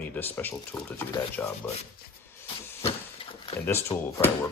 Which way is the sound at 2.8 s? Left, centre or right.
Centre.